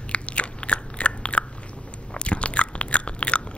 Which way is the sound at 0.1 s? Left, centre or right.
Left.